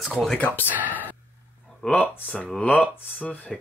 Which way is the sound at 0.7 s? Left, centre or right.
Right.